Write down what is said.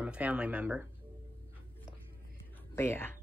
From a family member. But yeah.